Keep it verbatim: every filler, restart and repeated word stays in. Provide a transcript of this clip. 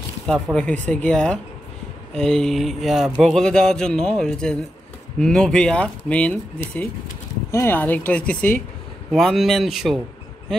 তারপরে হয়েছে গিয়া এই বগলে দেওয়ার জন্য ওই যে নোভিয়া মেন দিছি। হ্যাঁ, আরেকটা দিছি one man show. হ্যাঁ।